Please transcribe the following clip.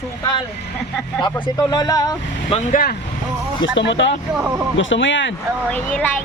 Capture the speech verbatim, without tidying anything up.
Sukal. Tapos ito, Lola, oh, mangga. Oo. Gusto mo to? Gusto mo yan? Oo, you like.